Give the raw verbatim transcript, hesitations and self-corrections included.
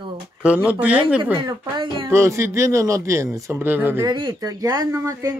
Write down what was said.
Pero no tiene, pues. Que me lo paguen. Pero si tiene o no tiene sombrero. Sombrerito, ya no más tengo.